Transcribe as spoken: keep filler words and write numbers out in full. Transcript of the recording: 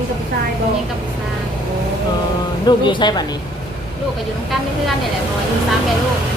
กับผู้ชายบ่ ผู้หญิงกับผู้ชาย เออลูกอยู่ใช่บัดนี้ ลูกก็อยู่นำกันในเฮือนนี่แหละเพราะว่าอยู่สามแม่ลูก.